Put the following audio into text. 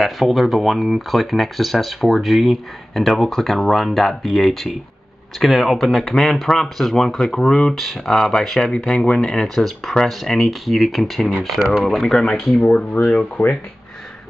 That folder, the one-click Nexus S 4G, and double click on run.bat. It's going to open the command prompt. It says one-click root by Shabby Penguin, and it says press any key to continue. So let me grab my keyboard real quick.